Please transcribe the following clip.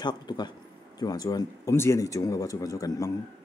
Thlak lutuk a, chuvang chuan awmzia nei chung lo a, chuvang chuan kan hmang.